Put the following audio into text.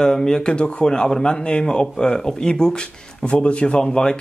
Je kunt ook gewoon een abonnement nemen op e-books. Een voorbeeldje van waar ik